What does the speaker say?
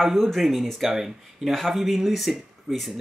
How your dreaming is going. You know, have you been lucid recently?